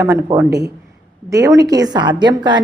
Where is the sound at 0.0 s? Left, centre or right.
Centre.